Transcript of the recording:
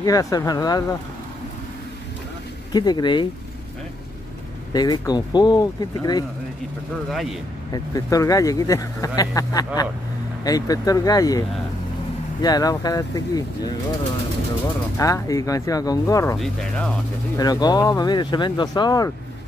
¿Qué pasa, hermano Eduardo? ¿Qué te creí? ¿Eh? ¿Te creí Kung Fu? ¿Qué te creí? No, el inspector Galle. El inspector Galle, ¿qué te...? Inspector Galle, por favor. El inspector Galle. Ah. Ya, lo vamos a dejar hasta aquí. Y el gorro, el inspector Gorro. Ah, y con encima con gorro. Sí, no, sí, pero cómo, mire, tremendo sol.